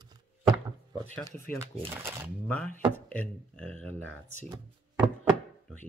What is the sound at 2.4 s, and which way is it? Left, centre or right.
Speech, centre.